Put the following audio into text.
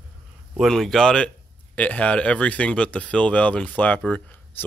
When we got it, it had everything but the fill valve and flapper, so